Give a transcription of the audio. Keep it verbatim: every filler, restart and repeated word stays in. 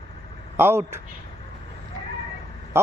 Out.